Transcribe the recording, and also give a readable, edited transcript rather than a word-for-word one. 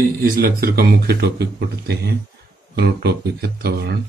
इस लेक्चर का मुख्य टॉपिक पढ़ते हैं और वो टॉपिक है त्वरण।